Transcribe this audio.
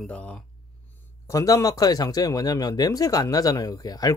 건담마카의 장점이 뭐냐면 냄새가 안 나잖아요. 그게.